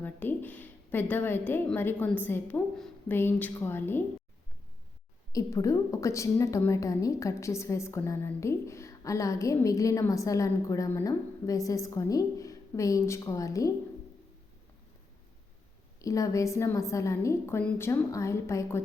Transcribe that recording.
కాబట్టి పెద్దవైతే మరి కొంతసేపు వేయించుకోవాలి. ఇప్పుడు ఒక చిన్న టొమాటోని కట్ చేసి వేసుకున్నానండి. అలాగే మిగిలిన మసాలాను కూడా మనం వేసేసుకొని వేయించుకోవాలి. ఇలా వేసిన మసాలాని కొంచెం ఆయిల్ పైకి.